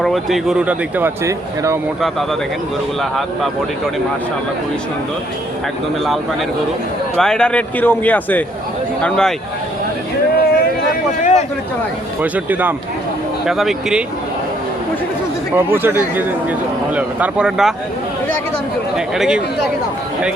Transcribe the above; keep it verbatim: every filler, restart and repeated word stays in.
পরবর্তী গরুটা দেখতে পাচ্ছি, এটাও মোটা তাজা। দেখেন গরুগুলা হাত পা বডি টডি মার্শাল্লাহ খুবই সুন্দর, একদমই লাল পানের গরু। ভাই, এটা রেট কীরকম কি আছে কারণ ভাই? পঁয়ষট্টি দাম, বেচা বিক্রি? ও, পঁয়ষট্টি কিছু কিছু হলে হবে। তারপরেরটা এটা কি? এটা কি?